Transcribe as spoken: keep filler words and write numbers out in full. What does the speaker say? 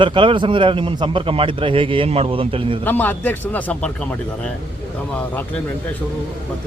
Sir, ಕಲಾವಿದರ ಸಂಘದವ್ರು ಯಾರು ನಿಮ್ಮನ್ನು ಸಂಪರ್ಕ ಮಾಡಿದ್ರೆ ಹೇಗೆ, ಏನು ಮಾಡ್ಬೋದು ಅಂತೇಳಿ ನಿರ್ಧಾರ? ನಮ್ಮ ಅಧ್ಯಕ್ಷರನ್ನ ಸಂಪರ್ಕ ಮಾಡಿದ್ದಾರೆ, ನಮ್ಮ ರಾಕ್ಲೈನ್ ವೆಂಕಟೇಶ್ ಅವರು ಮತ್ತು.